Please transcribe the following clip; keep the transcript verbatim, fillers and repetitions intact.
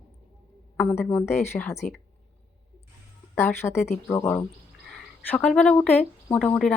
আমাদের মধ্যে এসে হাজির, তার সাথে তীব্র গরম। সকালবেলা উঠে মোটামুটি।